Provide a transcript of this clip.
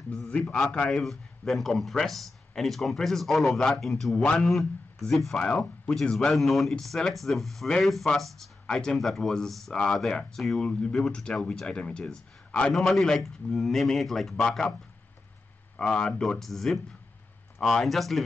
Zip archive, then compress, and it compresses all of that into one zip file, which is well known. It selects the very first item that was there, so you will be able to tell which item it is. I normally like naming it like backup dot zip, and just leave.